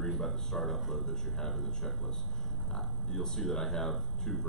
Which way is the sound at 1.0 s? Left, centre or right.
Centre.